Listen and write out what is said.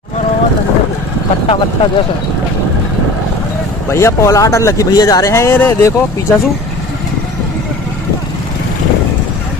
कट्टा वट्टा जैसा। भैया पोलाट और लकी भैया जा रहे हैं, ये रे देखो पीछे सु।